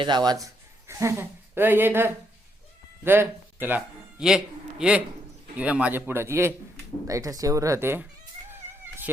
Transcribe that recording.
आवाज. ये धर धर, चला ये ये ये माझ्या पुढं ये. इथं सेव राहते.